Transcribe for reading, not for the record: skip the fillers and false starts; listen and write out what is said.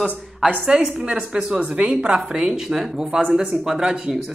As 6 primeiras pessoas vêm pra frente, né? Vou fazendo assim, quadradinhos.